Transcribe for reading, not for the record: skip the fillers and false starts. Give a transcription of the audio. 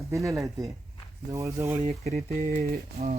दिलेलं आहे ते जवळजवळ एकरी ते.